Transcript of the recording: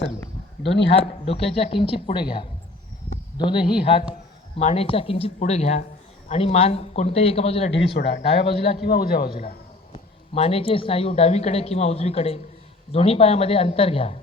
दोन्ही हात डोक्याच्या किंचित पुढे घ्या. दोनही हात मानेच्या किंचित पुढे घ्या आणि मान कोणत्याही एका बाजूला ढिली सोडा, डाव्या बाजूला किंवा उजव्या बाजूला. मानेचे स्नायू डावीकडे किंवा उजवीकडे. दोन्ही पायामध्ये अंतर घ्या.